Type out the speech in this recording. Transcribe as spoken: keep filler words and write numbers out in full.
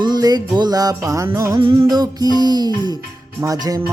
গোলাপ আনন্দ কি মাঝে।